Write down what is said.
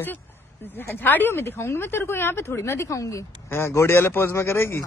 झाड़ियों में दिखाऊंगी मैं तेरे को, यहाँ पे थोड़ी ना दिखाऊंगी। हाँ, घोड़े वाले पोज में करेगी।